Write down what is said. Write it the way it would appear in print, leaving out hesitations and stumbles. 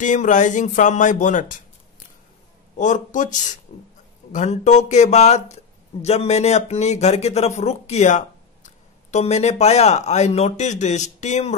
Rising from my bonnet. और कुछ घंटों के बाद जब मैंने अपनी घर की तरफ रुख किया तो मैंने पाया, I noticed steam.